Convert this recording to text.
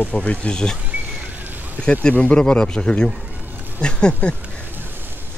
Powiedzieć, że chętnie bym browara przechylił.